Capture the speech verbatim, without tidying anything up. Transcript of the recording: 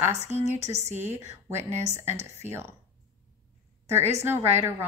Asking you to see, witness, and feel. There is no right or wrong.